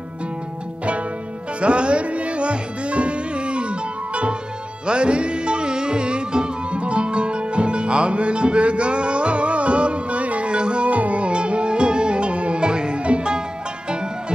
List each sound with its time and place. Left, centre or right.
1.6 s music: right
10.5 s music: right
10.9 s music: right